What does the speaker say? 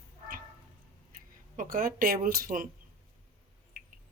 1 table spoon.